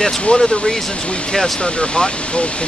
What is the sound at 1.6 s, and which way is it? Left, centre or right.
Speech, left.